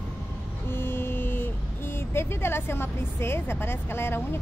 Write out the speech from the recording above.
E devido a ela ser uma princesa, parece que ela era a única.